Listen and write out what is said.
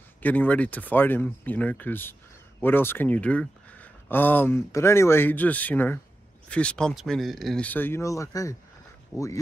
Getting ready to fight him, you know, because what else can you do? But anyway, he just, you know, fist pumped me and he said, you know, like, hey, well,